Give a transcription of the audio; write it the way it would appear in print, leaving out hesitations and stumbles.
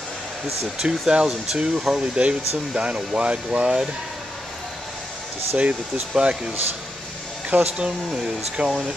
This is a 2002 Harley-Davidson Dyna Wide Glide. To say that this bike is custom is calling it